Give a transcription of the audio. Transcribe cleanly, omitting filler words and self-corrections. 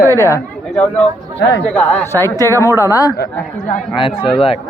এটা 60 টাকা মোটা না? আচ্ছা যাক।